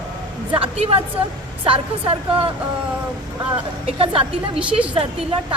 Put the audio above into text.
जातीवाचक सारखं सारखं एका जातीला, विशेष जातीला.